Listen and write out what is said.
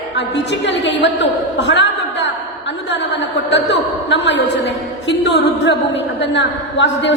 ಆ ಡಿಜಿಟಲ್ಗೆ ಇವತ್ತು ಬಹಳ ದೊಡ್ಡ ಅನುದಾನವನ್ನು ಕೊಟ್ಟದ್ದು ನಮ್ಮ ಯೋಜನೆ ಹಿಂದೂ ರುದ್ರಭೂಮಿ. ಅದನ್ನ ವಾಸುದೇವ.